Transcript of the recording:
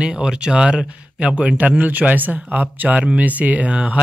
और 4 में आपको इंटरनल चॉइस है, आप 4 में से हर।